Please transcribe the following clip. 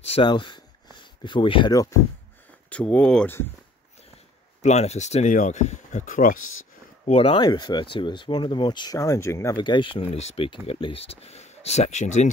Itself before we head up toward Blaenau Ffestiniog across what I refer to as one of the more challenging, navigationally speaking at least, sections in